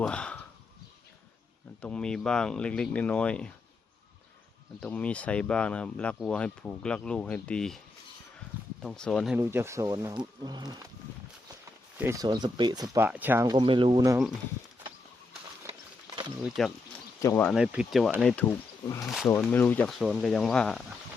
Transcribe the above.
มันต้องมีบ้างเล็กๆน้อยๆมันต้องมีใส่บ้างนะครับ รักวัวให้ผูกรักลูกให้ตี ต้องสอนให้รู้จักสอนนะครับ ไอ้สอนสเปะสปะช้างก็ไม่รู้นะครับ รู้จักจังหวะไหนผิดจังหวะไหนถูกสอนไม่รู้จักสอนก็ยังว่า